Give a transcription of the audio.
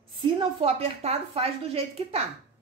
Se não for apertado, faz do jeito que tá.